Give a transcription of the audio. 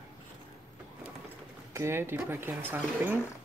Oke, di bagian samping.